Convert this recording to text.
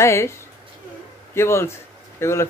কে বলছে এগুলো?